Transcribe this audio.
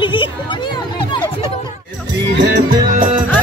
है।